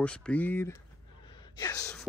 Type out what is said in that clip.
Speed. Yes,